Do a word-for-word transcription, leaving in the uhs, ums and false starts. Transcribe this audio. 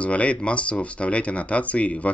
Позволяет массово вставлять аннотации во.